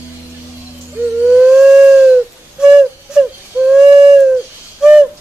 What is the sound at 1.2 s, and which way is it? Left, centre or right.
Whistle, centre.